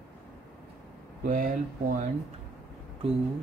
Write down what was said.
12.2।